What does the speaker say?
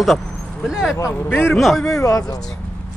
Блядь, там берип койбойбу азырчы.